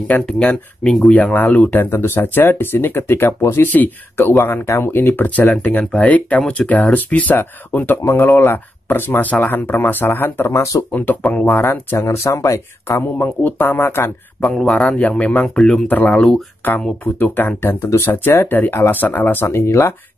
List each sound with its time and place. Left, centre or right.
0.3 s speech: centre; by 8.1 s left
8.1 s speech: left
10.6 s speech: left
10.9 s speech: left
12.8 s speech: left
14.5 s speech: centre
14.9 s speech: left
15.9 s speech: left
16.2 s speech: centre
17.0 s speech: left